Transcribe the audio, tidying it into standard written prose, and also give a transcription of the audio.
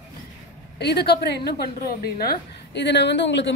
இதுக்கப்புறம் என்ன பண்ணுறோம் அப்படின்னா, இதை நான் வந்து உங்களுக்கு